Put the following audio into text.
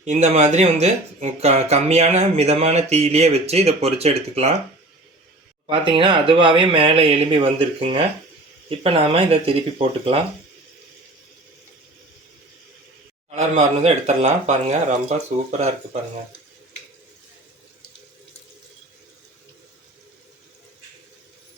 இந்த மாதிரி வந்து கம்மியான மிதமான தீயிலேயே வச்சு இதை பொரித்து எடுத்துக்கலாம். பார்த்தீங்கன்னா அதுவாகவே மேலே எலும்பி வந்திருக்குங்க. இப்போ நாம் இதை திருப்பி போட்டுக்கலாம். கலர் மாறினதும் எடுத்துடலாம். பாருங்கள், ரொம்ப சூப்பராக இருக்குது பாருங்கள்.